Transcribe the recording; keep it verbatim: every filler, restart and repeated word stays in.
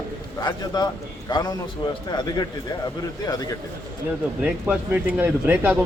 ರಾಜ್ಯದ ಕಾನೂನು ಸುವ್ಯವಸ್ಥೆ ಹದಗೆಟ್ಟಿದೆ, ಅಭಿವೃದ್ಧಿ ಹದಗೆಟ್ಟಿದೆ. ಇದು ಬ್ರೇಕ್ಫಾಸ್ಟ್ ಮೀಟಿಂಗ್, ಇದು ಬ್ರೇಕ್ ಆಗೋ.